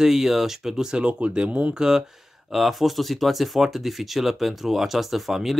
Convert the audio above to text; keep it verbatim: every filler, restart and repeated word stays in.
Își pierduse locul de muncă. A fost o situație foarte dificilă pentru această familie.